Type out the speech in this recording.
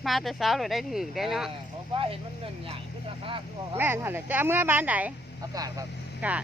มาแต่เช้าเลยได้ถือได้เนาะ ผมว่าเห็นมันเงินใหญ่ขึ้นราคาคือ แม่นหั่นแหละจะเอาเมื่อบ้านไหน อากาศครับ กะ